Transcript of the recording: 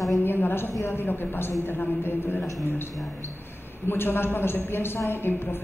Vendiendo a la sociedad y lo que pasa internamente dentro de las universidades. Y mucho más cuando se piensa en